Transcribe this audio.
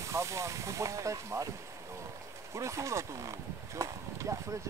カーボンコンポジットタイプもあるんですけど。これそうだと思う。違うかな。いや、それ。